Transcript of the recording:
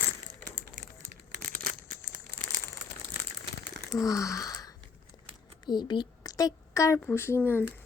우와, 이 밑때깔 보시면.